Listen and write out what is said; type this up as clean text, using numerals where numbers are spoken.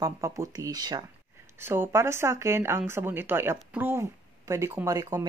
Pampaputi siya. So, para sa akin, ang sabon ito ay approved. Pwede ko ma-recommend.